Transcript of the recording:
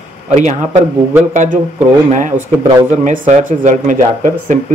और यहाँ पर गूगल का जो क्रोम है उसके ब्राउज़र में सर्च रिजल्ट में जाकर सिंपली